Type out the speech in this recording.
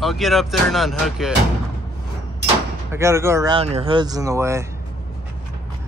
I'll get up there and unhook it. I gotta go around, your hood's in the way.